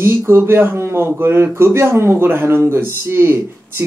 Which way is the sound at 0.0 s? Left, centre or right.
Right.